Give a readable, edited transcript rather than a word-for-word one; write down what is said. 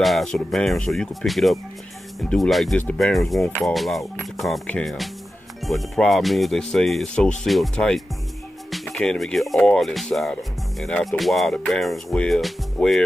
So the bearings, so you can pick it up and do like this, the bearings won't fall out with the CompCam. But the problem is, they say it's so sealed tight, you can't even get oil inside of them. And after a while, the bearings wear.